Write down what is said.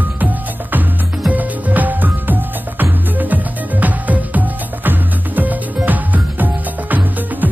(no speech)